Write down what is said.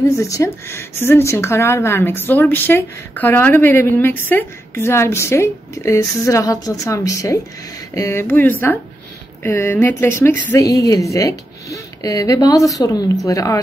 İçin sizin için karar vermek zor bir şey. Kararı verebilmekse güzel bir şey. Sizi rahatlatan bir şey. Bu yüzden netleşmek size iyi gelecek. Ve bazı sorumlulukları